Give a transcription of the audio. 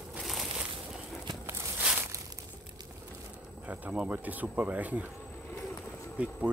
Heute haben wir mal die super weichen Big Bull.